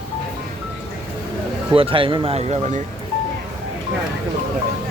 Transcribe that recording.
ครัวไทยไม่มาอีกแล้ววันนี้